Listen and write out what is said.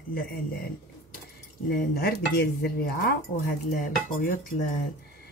العرق ديال الزريعه وهاد الخيوط.